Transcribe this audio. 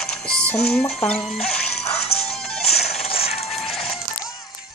Smoke bomb.